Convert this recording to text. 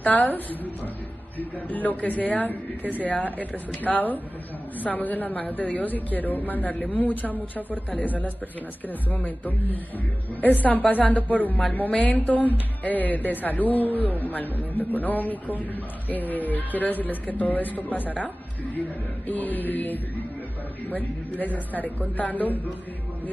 Lo que sea que sea el resultado, estamos en las manos de Dios y quiero mandarle mucha, mucha fortaleza a las personas que en este momento están pasando por un mal momento de salud o un mal momento económico. Quiero decirles que todo esto pasará y bueno, les estaré contando.